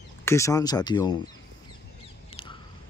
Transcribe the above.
किसान साथियों।